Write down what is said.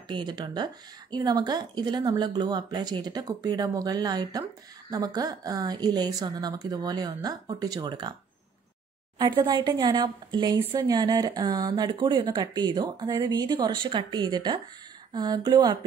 ചെയ്തിട്ടുണ്ട്. ഇനി നമുക്ക് ഇതിൽ നമ്മൾ ഗ്ലൂ അപ്ലൈ ചെയ്തിട്ട് കുപ്പിയുടെ മുകളിലായിട്ടും നമുക്ക് ഈ ലേസ് ഒന്ന് നമുക്കിതുപോലെ ഒന്ന് ഒട്ടിച്ചു കൊടുക്കാം. അടുത്തതായിട്ട് ഞാൻ ആ ലേസ് നടുക്കൂടി ഒന്ന് കട്ട് ചെയ്തു. അതായത് വീതി കുറച്ച് കട്ട് ചെയ്തിട്ട് ഗ്ലൂ അപ്ലൈ